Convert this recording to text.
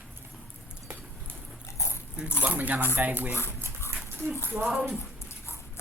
บอสเป็นกำลังใจกูเอง ว้าว